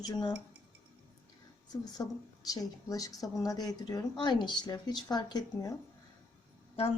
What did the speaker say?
Ucunu sıvı sabun, bulaşık sabununa değdiriyorum. Aynı işlev, hiç fark etmiyor.